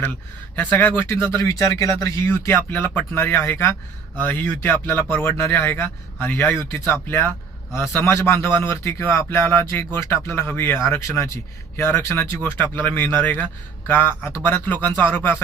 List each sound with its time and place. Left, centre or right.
0.5 s a man's voice: centre
1.3 s a man's voice: left